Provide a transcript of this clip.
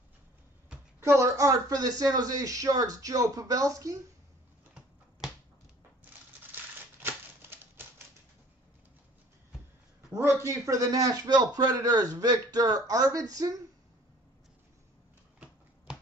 Color art for the San Jose Sharks, Joe Pavelski. Rookie for the Nashville Predators, Viktor Arvidsson.